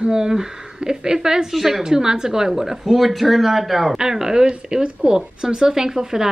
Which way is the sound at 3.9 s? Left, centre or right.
Centre.